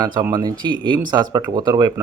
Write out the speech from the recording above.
సంబంధించి AIIMS hospital ఉత్తర వైపున.